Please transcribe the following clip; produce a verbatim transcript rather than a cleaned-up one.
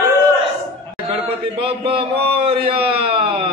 Ganpati Bappa Morya.